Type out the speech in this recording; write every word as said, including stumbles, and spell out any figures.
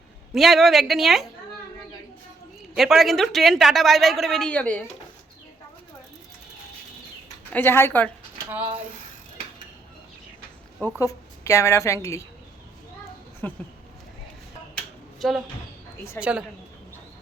নিয়ে আয় বাবা, ব্যাগটা নিয়ে আয়। এরপরে কিন্তু train tata bye bye করে বেরিয়ে যাবে। এই যে হাই কর। ও খুব ক্যামেরা ফ্র্যাঙ্কলি। চলো চলো।